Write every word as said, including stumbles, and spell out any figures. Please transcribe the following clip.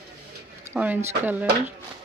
Orange colour.